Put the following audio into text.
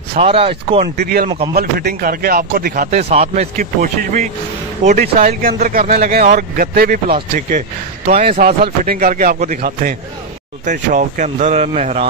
सारा इसको इंटीरियर मुकम्मल फिटिंग करके आपको दिखाते हैं। साथ में इसकी पोशिश भी ओडी स्टाइल के अंदर करने लगे और गत्ते भी प्लास्टिक के। तो आए साथ साथ फिटिंग करके आपको दिखाते हैं। चलते हैं शॉप के अंदर। मेहरान।